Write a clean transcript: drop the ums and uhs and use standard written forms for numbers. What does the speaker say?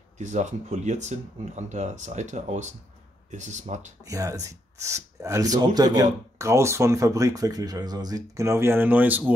Die Sachen poliert sind und an der Seite außen ist es matt. Ja, es sieht als ob der raus von Fabrik wirklich, also sieht genau wie eine neues Uhr.